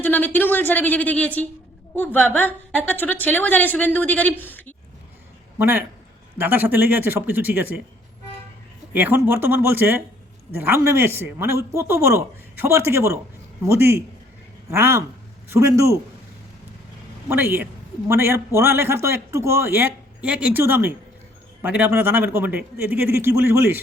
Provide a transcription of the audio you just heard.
জন্য আমি তৃণমূল ছেড়ে বিজেপিতে গিয়েছি। ও বাবা, একটা ছোট ছেলেও জানে শুভেন্দু অধিকারী। মানে দাদার সাথে লেগে আছে, সব কিছু ঠিক আছে। এখন বর্তমান বলছে যে রাম নেমে এসছে, মানে ওই কত বড়, সবার থেকে বড় মোদি, রাম, শুভেন্দু, মানে এর পড়ালেখার তো একটুকু এক এক ইঞ্চিও দাম নেই। বাকিটা আপনারা জানাবেন কমেন্টে। এদিকে এদিকে কী বলিস বলিস।